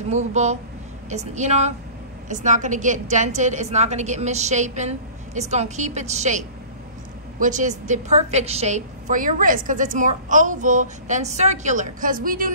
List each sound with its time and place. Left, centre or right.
0.1 s a woman's voice: right